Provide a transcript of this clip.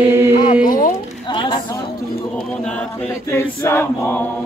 Ah bon? À son tour, on a prêté serment.